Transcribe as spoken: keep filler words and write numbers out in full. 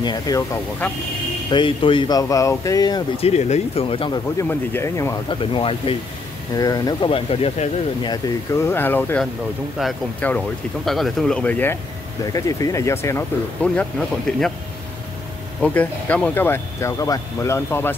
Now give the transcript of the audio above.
Nhà theo yêu cầu của khách. Thì tùy vào vào cái vị trí địa lý, thường ở trong thành phố Hồ Chí Minh thì dễ, nhưng mà ở các tỉnh ngoài thì nếu các bạn cần giao xe tới nhà thì cứ alo tới anh rồi chúng ta cùng trao đổi, thì chúng ta có thể thương lượng về giá để cái chi phí này giao xe nó từ tốt nhất, nó thuận tiện nhất. Ok, cảm ơn các bạn, chào các bạn, mình là Anh Ford ba.